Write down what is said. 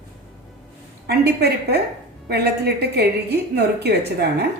അണ്ടിപ്പരിപ്പ് വെള്ളത്തിലിട്ട് കഴുകി നുറുക്കി വെച്ചതാണ്.